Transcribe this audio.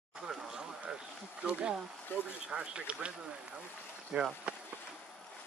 Toby is hartstikke blind in hoor. Ja.